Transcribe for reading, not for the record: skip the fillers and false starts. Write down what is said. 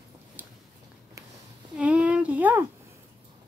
And yeah.